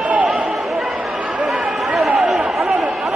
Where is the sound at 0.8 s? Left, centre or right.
Centre.